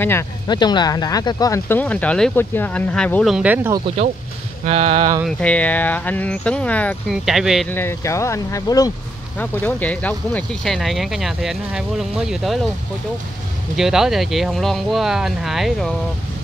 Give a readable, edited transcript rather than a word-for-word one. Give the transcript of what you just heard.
Cả nhà. Nói chung là đã có anh Tuấn, anh trợ lý của anh Hai Vũ Luân đến thôi cô chú. Thì anh Tuấn chạy về chở anh Hai Vũ Luân đó cô chú anh chị. Đâu cũng là chiếc xe này nha cả nhà. Thì anh Hai Vũ Luân mới vừa tới luôn cô chú. Vừa tới thì chị Hồng Loan của anh Hải rồi.